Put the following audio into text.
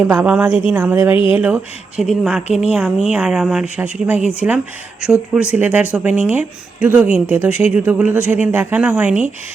বাবা মা যেদিন আমাদের বাড়ি এলো সেদিন মাকে নিয়ে আমি আর আমার শাশুড়ি মা গিয়েছিলাম সোদপুর শ্রীলেদার্স ওপেনিংয়ে জুতো কিনতে। তো সেই জুতোগুলো তো সেদিন দেখানো হয়নি।